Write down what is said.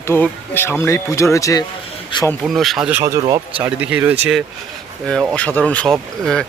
তো সামনেই পুজো রয়েছে, সম্পূর্ণ সাজো সাজো রব, চারিদিকেই রয়েছে অসাধারণ সব।